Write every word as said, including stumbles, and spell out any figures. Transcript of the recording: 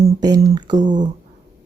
เป็นกู